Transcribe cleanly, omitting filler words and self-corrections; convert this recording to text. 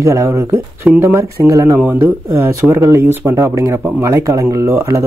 அளவு இருக்குது. ஸோ இந்த மாதிரி செங்கலை நம்ம வந்து சுவர்களில் யூஸ் பண்ணுறோம் அப்படிங்கிறப்ப மழைக்காலங்களிலோ அல்லது